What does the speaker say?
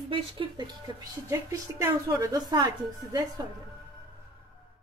35-40 dakika pişecek. Piştikten sonra da saatini size söylerim.